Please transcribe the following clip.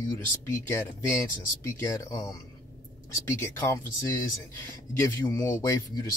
You to speak at events and speak at conferences, and give you more way for you to